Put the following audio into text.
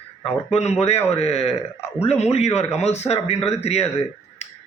நான் ஒர்க் பண்ணும்போதே அவர் உள்ளே மூழ்கிடுவார் கமல் சார் அப்படின்றது தெரியாது.